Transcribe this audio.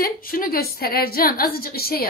Şunu göster Ercan, azıcık işe.